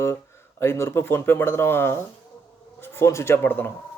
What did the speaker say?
500 ರೂಪಾಯಿ ಫೋನ್ಪೇ ಮಾಡಿದ್ರೆ ಅವ phone switch off ಮಾಡ್ತಾನೆ ಅವ.